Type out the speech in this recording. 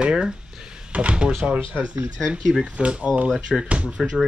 There. Of course, ours has the 10 cubic foot all electric refrigerator.